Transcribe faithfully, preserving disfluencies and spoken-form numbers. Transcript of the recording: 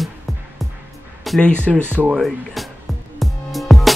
Laser sword.